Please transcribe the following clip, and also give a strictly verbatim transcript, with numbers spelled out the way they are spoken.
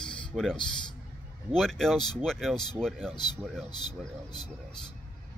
What else? What else? What else? What else? What else? What else? What else?